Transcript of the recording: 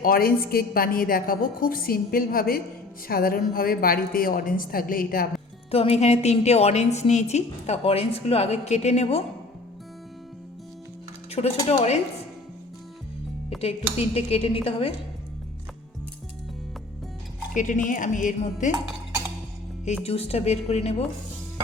Orange cake বানিয়ে দেখাবো খুব সিম্পলভাবে, সাধারণভাবে বাড়িতে অরেঞ্জ থাকলে এটা। তো আমি এখানে তিনটে অরেঞ্জ নিয়েছি, তা অরেঞ্জগুলো আগে কেটে নেব। ছোট ছোট অরেঞ্জ, এটা একটু তিনটে কেটে নিতে হবে। কেটে নিয়ে আমি এর মধ্যে এই জুসটা বের করে নেব।